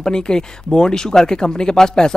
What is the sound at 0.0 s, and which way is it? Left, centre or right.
Speech, centre.